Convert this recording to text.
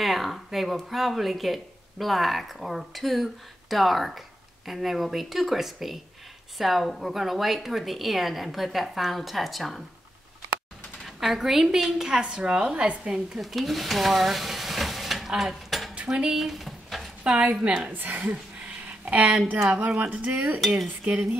Now, they will probably get black or too dark and they will be too crispy. So we're going to wait toward the end and put that final touch on. Our green bean casserole has been cooking for 25 minutes. And what I want to do is get in